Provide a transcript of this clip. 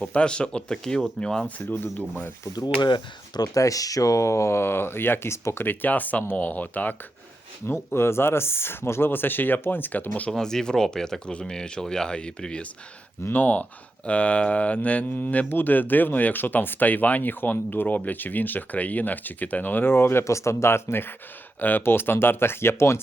По-перше, от такий от нюанс люди думають. По-друге, про те, що якість покриття самого, так. Ну, зараз, можливо, це ще японська, тому що вона з Європи, я так розумію, чолов'яга її привіз. Но не буде дивно, якщо там в Тайвані Хонду роблять, чи в інших країнах, чи Китаї. Ну, вони роблять по стандартах японських.